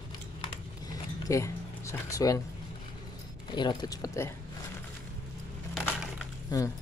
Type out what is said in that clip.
Oke, sah kesuwen. Ini rada cepet ya.